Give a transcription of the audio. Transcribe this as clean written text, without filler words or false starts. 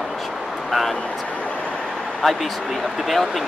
And I basically am developing